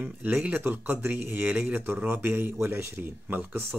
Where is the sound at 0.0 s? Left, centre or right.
Right.